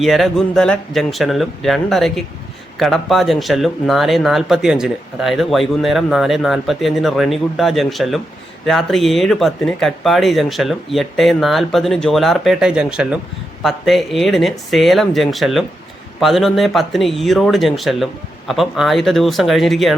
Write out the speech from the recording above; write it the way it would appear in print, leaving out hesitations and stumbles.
യെരഗുന്തല ജംഗ്ഷനിലും 2:30-ക്ക് കടപ്പ ജംഗ്ഷനിലും 4:45-ന്, അതായത് വൈകുന്നേരം 4:45-ന് റെനിഗുഡ ജംഗ്ഷനിലും രാത്രി 7:10-ന് കട്പാടി ജംഗ്ഷനിലും 8:40-ന് ജോലാർപേട്ട ജംഗ്ഷനിലും 10:07-ന് സേലം ജംഗ്ഷനിലും 11:10-ന് ഈറോഡ് ജംഗ്ഷനിലും. അപ്പം ആദ്യത്തെ ദിവസം കഴിഞ്ഞിരിക്കുകയാണ്.